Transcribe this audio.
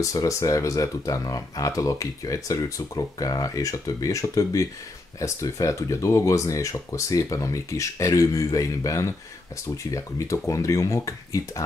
Először a szervezet, utána átalakítja egyszerű cukrokká, és a többi, és a többi. Ezt ő fel tudja dolgozni, és akkor szépen a mi kis erőműveinkben, ezt úgy hívják, hogy mitokondriumok, itt.